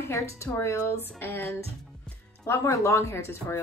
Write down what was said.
Hair tutorials and a lot more long hair tutorials.